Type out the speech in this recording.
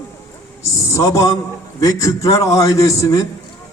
Saban ve Kükrer ailesinin.